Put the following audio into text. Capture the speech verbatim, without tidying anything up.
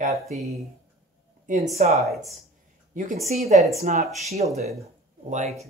at the insides, you can see that it's not shielded like